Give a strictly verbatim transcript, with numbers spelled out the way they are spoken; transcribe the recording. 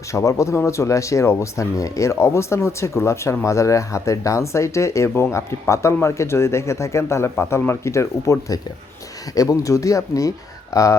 সবার প্রথমে আমরা চলে আসি এর অবস্থান নিয়ে। এর অবস্থান হচ্ছে গোলাপশাহর মাজারের হাতের ডান সাইডে, এবং আপনি পাতাল মার্কেট যদি দেখে থাকেন তাহলে পাতাল মার্কেটের উপর থেকে, এবং যদি আপনি।